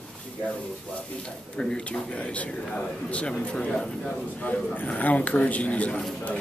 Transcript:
From your two guys here, 7 for 11. How encouraging is that?